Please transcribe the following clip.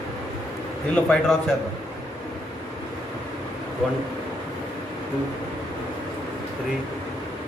దీనిలో 5 డ్రాప్స్ వేద్దాం. 1 2 3.